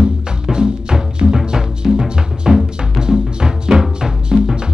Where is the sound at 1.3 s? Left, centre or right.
Centre.